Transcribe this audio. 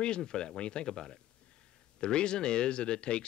Reason for that when you think about it? The reason is that it takes